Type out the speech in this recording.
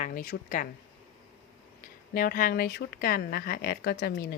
ในชุดกัน แนวทางในชุดกันนะคะแอดก็จะมี